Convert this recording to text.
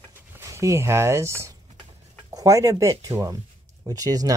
He has quite a bit to him, which is